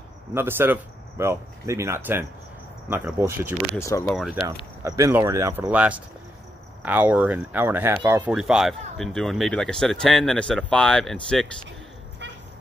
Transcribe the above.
Another set of, well, maybe not 10. I'm not gonna bullshit you. We're gonna start lowering it down. I've been lowering it down for the last hour and hour and a half, hour 45. Been doing maybe like a set of 10, then a set of 5 and 6.